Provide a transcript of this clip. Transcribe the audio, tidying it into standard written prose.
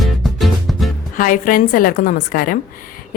Hi friends, എല്ലാവർക്കും നമസ്കാരം.